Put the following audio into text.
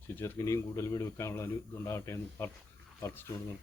ചെറുക്കനെയും കൂടുതൽ വീട് വെക്കാനുള്ള ഇതുണ്ടാകട്ടെ എന്ന് പ്രാർത്ഥിച്ചുകൊണ്ട്.